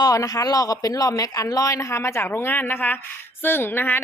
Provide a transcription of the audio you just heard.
นะคะล้อก็เป็นล้อแม็กอัลลอยนะคะ มาจากโรงงานนะคะ ซึ่งนะคะ